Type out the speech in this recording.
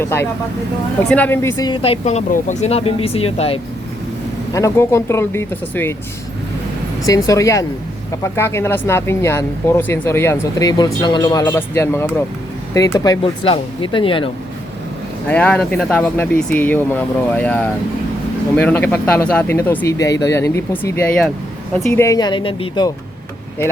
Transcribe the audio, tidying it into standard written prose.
Type. Pag sinabing BCU type mga bro, pag sinabing BCU type, ang nagko-control dito sa switch, sensor yan. Kapag kinalas natin yan, puro sensor yan. So 3 volts lang ang lumalabas dyan mga bro. 3 to 5 volts lang. Kita nyo yan oh. Ayan ang tinatawag na BCU mga bro. Ayan. Kung meron nakipagtalo sa atin ito, CDI daw yan. Hindi po CDI yan. Ang CDI niyan ay nandito.